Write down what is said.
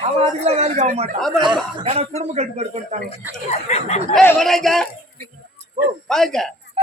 அவன் அதுக்கெல்லாம் வேலைக்கு ஆக மாட்டான். ஆமா ஆமா. ஏன்னா குடும்ப கட்டுப்பாடு பண்ணிட்டாங்க. ஏய் வணங்க வாங்க.